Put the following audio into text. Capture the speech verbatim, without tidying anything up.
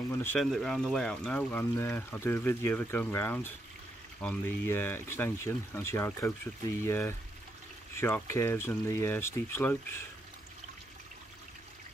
I'm going to send it round the layout now, and uh, I'll do a video of it going round on the uh, extension and see how it copes with the uh, sharp curves and the uh, steep slopes.